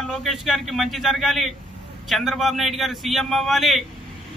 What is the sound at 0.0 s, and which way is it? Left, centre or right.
A man's voice, centre.